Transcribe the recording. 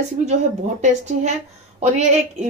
recipe जो है बहुत टेस्टी है और ये एक